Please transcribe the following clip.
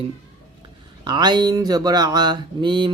আইন জবর আ, মিম।